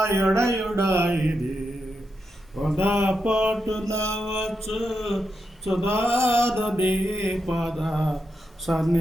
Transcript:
ఎడయుడా ఇది పాటునవచ్చు సుధాను నీ పద.